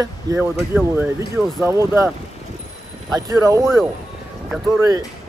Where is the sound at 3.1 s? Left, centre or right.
Centre.